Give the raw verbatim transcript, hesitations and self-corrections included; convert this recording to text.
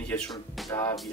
Ich jetzt schon da wieder.